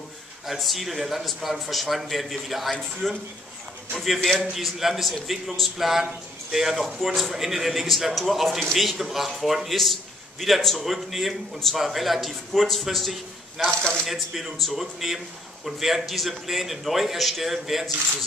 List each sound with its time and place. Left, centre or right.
0.5 s a man's voice: centre
13.6 s speech: centre
14.0 s a man's voice: centre